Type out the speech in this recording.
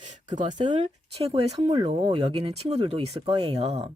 그것을 최고의 선물로 여기는 친구들도 있을 거예요.